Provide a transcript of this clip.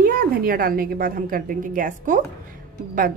धनिया डालने के बाद हम कर देंगे गैस को बंद।